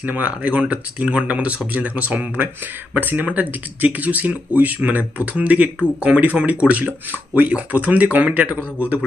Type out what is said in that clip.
Cinema 2.5 ঘন্টা 3 ঘন্টার মধ্যে সব জিনিস দেখানো সম্ভব নয়। বাট সিনেমাটা যে কিছু সিন ওই মানে প্রথম দিকে একটু কমেডি ফমেডি করেছিল, ওই প্রথম দিকে কমেডি একটা কথা বলতে ভুলে।